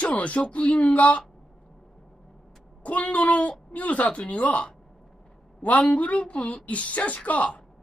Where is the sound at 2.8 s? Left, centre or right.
Left.